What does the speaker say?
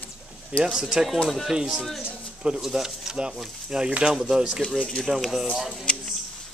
Yeah, so take one of the peas and put it with that one. Yeah, you're done with those. Get rid. You're done with those.